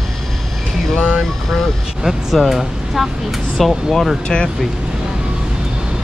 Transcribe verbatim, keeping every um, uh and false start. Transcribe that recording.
Key lime crunch. That's uh, Taffy. Saltwater taffy. Yeah.